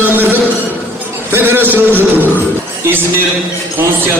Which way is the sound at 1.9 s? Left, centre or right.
Left.